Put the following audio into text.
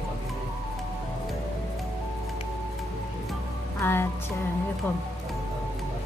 আচ্ছা, এরকম।